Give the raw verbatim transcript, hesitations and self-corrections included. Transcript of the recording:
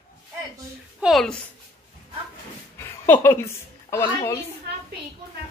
Edge. Halls. Halls. Awan halls. Happy ko na.